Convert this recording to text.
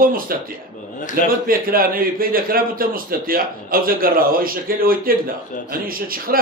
مستطيع. لەبەر پێکرانەوەی پێی دەکرا بتە مستطيع ئەو جەگەڕاوە ئیشەکەی لەوەی تێکدا. ئەنی ئیشە چی خراپ.